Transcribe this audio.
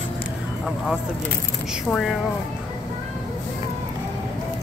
I'm also getting some shrimp.